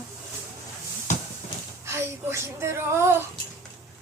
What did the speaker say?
아이고, 힘들어.